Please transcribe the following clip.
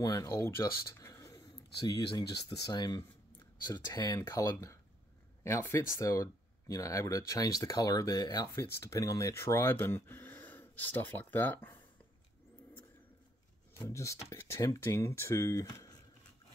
Weren't all just so using just the same sort of tan colored outfits. They were, you know, able to change the color of their outfits depending on their tribe and stuff like that. I'm just attempting to